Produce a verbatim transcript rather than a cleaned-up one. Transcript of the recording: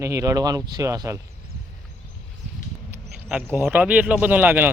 નહીં, રડવાનું જ છે અસલ. આ ઘોટો બી એટલો બધો લાગેલો.